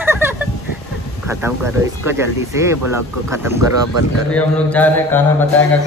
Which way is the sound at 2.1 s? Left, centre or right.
Centre.